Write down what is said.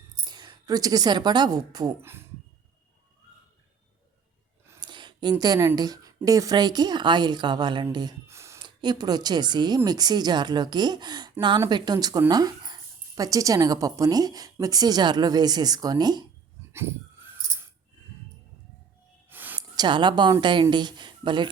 రుచికి సరిపడా ఉప్పు. ఇంతేనండి. డీప్ ఫ్రైకి ఆయిల్ కావాలండి. ఇప్పుడు వచ్చేసి మిక్సీ జార్లోకి నానబెట్టుంచుకున్న పచ్చి శనగపప్పుని మిక్సీ జార్లో వేసేసుకొని చాలా బాగుంటాయండి, భలే.